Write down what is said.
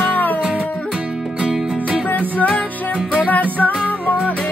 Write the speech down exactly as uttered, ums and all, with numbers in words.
'Cause you've been searching for that someone.